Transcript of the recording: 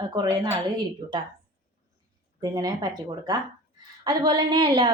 കുറേ നാൾ ഇരിക്കും കേട്ടോ. ഇതിങ്ങനെ പറ്റി കൊടുക്കാം. അതുപോലെ തന്നെ.